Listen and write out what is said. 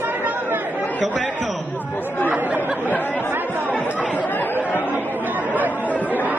Go back home.